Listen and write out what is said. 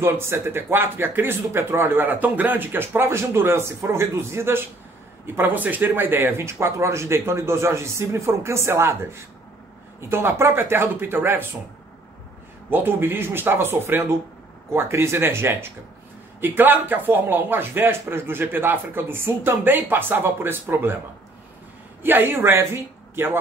Do ano de 74, e a crise do petróleo era tão grande que as provas de endurance foram reduzidas e, para vocês terem uma ideia, 24 horas de Daytona e 12 horas de Sebring foram canceladas. Então, na própria terra do Peter Revson, o automobilismo estava sofrendo com a crise energética. E claro que a Fórmula 1, às vésperas do GP da África do Sul, também passava por esse problema. E aí Rev, que era o